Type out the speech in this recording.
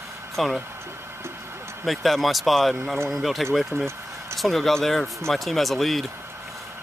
Kind of make that my spot, and I don't want to be able to take away from me. Just want to go out there if my team has a lead.